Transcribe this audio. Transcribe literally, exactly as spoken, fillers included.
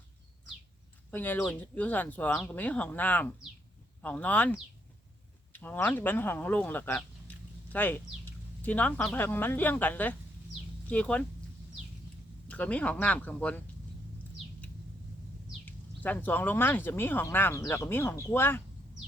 พ่อใหญ่โลนอยู่ชั้นสองก็มีห้องน้ำ ห้องนอน ห้องนอนจะเป็นห้องโล่งแล้วก็ ใช่ ที่นอนของแพงมันเลี้ยงกันเลย สี่คน ก็มีห้องน้ำข้างบน ชั้นสองลงมานี่จะมีห้องน้ำแล้วก็มีห้องครัว